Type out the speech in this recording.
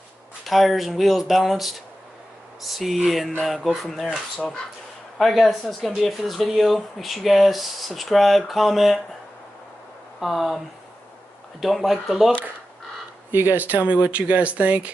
tires and wheels balanced, see, and go from there. So, alright guys, that's gonna be it for this video. Make sure you guys subscribe, comment. I don't like the look. You guys tell me what you guys think.